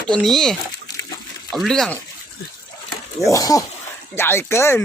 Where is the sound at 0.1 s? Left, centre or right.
Centre.